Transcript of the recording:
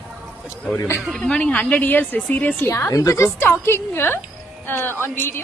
Good morning. 100 years, seriously. ఎందుకు? Just talking on video.